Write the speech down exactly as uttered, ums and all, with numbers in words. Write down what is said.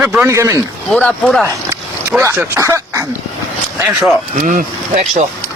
Purani gaming. Pura pura. Pura. একশো। হুম, একশো।